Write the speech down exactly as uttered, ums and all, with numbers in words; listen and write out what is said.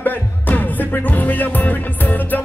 Bed. Sipping roots, me and my princess.